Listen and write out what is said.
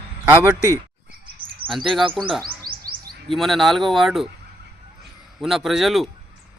కాబట్టి అంతేకాకుండా ఈ మన 4వ వార్డు ఉన్న ప్రజలు.